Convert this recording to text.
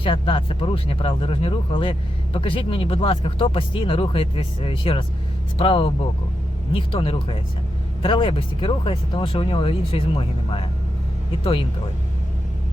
Да, це порушення правил дорожнього руху, але покажіть мені, будь ласка, хто постійно рухаєтесь, ще раз, з правого боку. Ніхто не рухається. Тролейбус тільки рухається, тому що у нього іншої змоги немає. І то інколи.